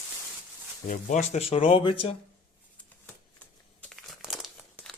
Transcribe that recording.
Ви бачите, що робиться?